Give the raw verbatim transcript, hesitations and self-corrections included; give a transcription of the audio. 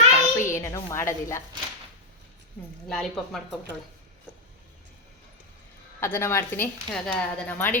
ಕಾರಣಕ್ಕೂ ಏನೇನೂ ಮಾಡೋದಿಲ್ಲ. ಲಾಲಿಪಾಪ್ ಮಾಡ್ಕೊಬಿಟ್ಟವಳೆ. ಅದನ್ನು ಮಾಡ್ತೀನಿ ಇವಾಗ. ಅದನ್ನು ಮಾಡಿ.